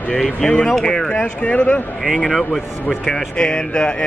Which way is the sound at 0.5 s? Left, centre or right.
Left.